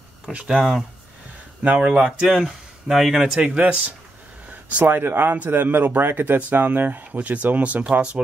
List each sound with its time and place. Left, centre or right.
0.5 s speech: centre
1.6 s speech: right
2.0 s speech: centre
3.3 s speech: right
4.8 s speech: right